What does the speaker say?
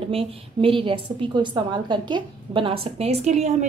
में मेरी रेसिपी को इस्तेमाल करके बना सकते हैं। इसके लिए हमें।